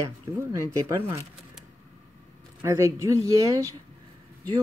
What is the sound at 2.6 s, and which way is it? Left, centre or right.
Speech, centre.